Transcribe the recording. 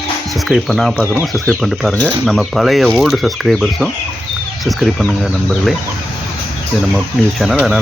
Subscribe பண்ணாமல் பார்க்குறோம், subscribe பண்ணிட்டு பாருங்கள். நம்ம பழைய ஓல்டு சப்ஸ்கிரைபர்ஸும் சப்ஸ்கிரைப் பண்ணுங்கள் நண்பர்களே. இது நம்ம நியூ சேனல், அதனால்.